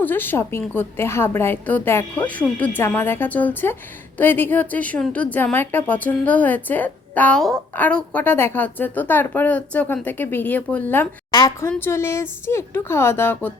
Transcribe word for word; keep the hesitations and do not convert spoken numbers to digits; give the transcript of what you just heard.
পুজোর শপিং করতে হাবড়ায়। তো দেখো শুন্টুর জামা দেখা চলছে। তো এদিকে হচ্ছে শুন্টুর জামা একটা পছন্দ হয়েছে, তাও আরও কটা দেখা হচ্ছে। তো তারপরে হচ্ছে ওখান থেকে বেরিয়ে পড়লাম। এখন চলে এসেছি একটু খাওয়া দাওয়া করতে।